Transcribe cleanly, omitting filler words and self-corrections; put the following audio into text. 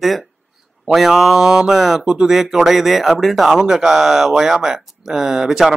ஓயாம குத்துதே குடையுதே அப்படின்ட்டு அவங்க ஓயாம விசாரம்.